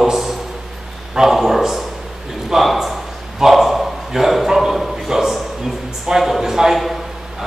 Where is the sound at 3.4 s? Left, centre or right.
Centre.